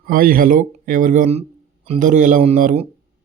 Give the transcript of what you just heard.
Hi hello everyone, అందరూ ఎలా ఉన్నారు?